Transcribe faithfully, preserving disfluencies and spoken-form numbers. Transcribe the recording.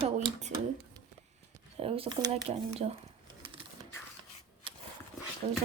하고 이트. 자, 여기서 끝날 게 아니죠. 여기서.